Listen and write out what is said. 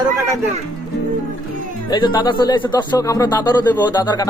এই যে দাদা চলে এসেছে দর্শক, আমরা দাদারও দেবো, দাদার কাটা।